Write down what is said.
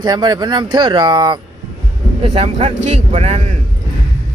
ฉันบ่ได้ไปนำเธอหรอก ไม่สำคัญชิ่งปานนั้น